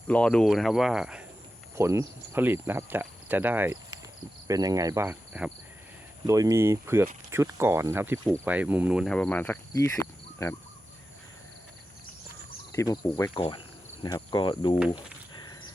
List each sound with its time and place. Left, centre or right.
0.1 s cricket: centre
8.3 s speech: centre
12.7 s speech: centre